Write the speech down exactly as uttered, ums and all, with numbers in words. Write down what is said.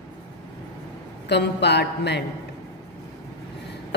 Compartment.